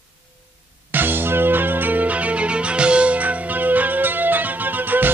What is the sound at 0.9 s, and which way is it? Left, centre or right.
Music, right.